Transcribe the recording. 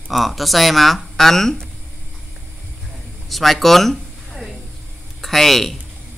អទៅសេមក n ស្វ័យគុណ k។